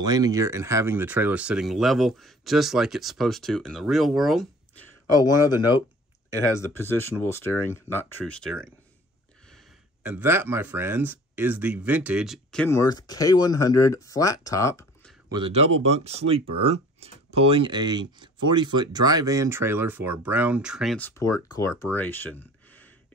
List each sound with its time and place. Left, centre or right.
0.0 s speech: centre
5.2 s speech: centre
15.3 s speech: centre